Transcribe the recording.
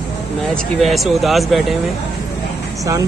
Match की वजह से उदास बैठे हुए।